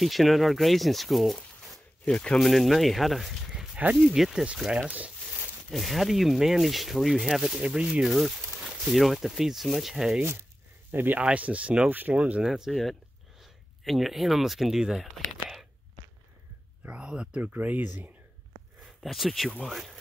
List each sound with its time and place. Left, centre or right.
0.0 s speech: centre
4.7 s speech: right
5.7 s speech: centre
7.6 s speech: centre
8.7 s speech: centre
10.9 s speech: right
11.1 s speech: right
12.4 s speech: centre
16.8 s speech: centre
17.4 s speech: right
18.8 s speech: centre